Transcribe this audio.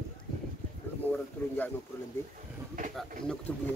Loolu moo waral turu Ndiaye No Problème bi. Ah, mu nekk tur bu ñu.